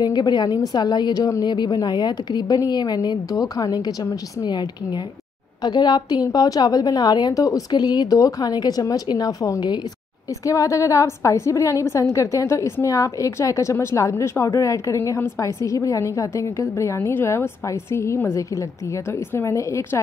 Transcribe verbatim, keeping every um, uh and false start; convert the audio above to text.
करेंगे बिरयानी मसाला, ये जो हमने अभी बनाया है, तकरीबन ये मैंने दो खाने के चम्मच इसमें ऐड किए हैं। अगर आप तीन पाव चावल बना रहे हैं तो उसके लिए दो खाने के चम्मच इनफ होंगे। इस, इसके बाद अगर आप स्पाइसी बिरयानी पसंद करते हैं तो इसमें आप एक चाय का चम्मच लाल मिर्च पाउडर ऐड करेंगे। हम स्पाइसी ही बिरयानी खाते हैं क्योंकि बिरयानी जो है वो स्पाइसी ही मज़े की लगती है। तो इसमें मैंने एक चाय।